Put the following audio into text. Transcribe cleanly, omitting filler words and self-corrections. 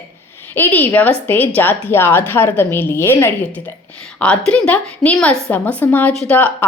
ಇಡೀ ವ್ಯವಸ್ಥೆ ಜಾತಿಯ ಆಧಾರದ ಮೇಲೆಯೇ ನಡೆಯುತ್ತಿದೆ. ಆದ್ದರಿಂದ ನಿಮ್ಮ ಸಮಸಮಾಜದ.